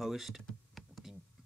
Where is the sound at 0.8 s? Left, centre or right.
Centre.